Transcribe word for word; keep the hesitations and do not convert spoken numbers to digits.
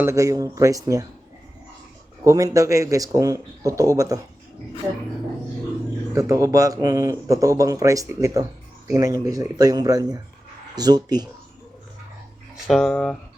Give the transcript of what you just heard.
Talaga yung price niya. Comment daw kayo guys kung totoo ba to. Totoo ba kung totoo bang price nito? Tingnan niyo guys, ito yung brand niya. Zuti. Sa.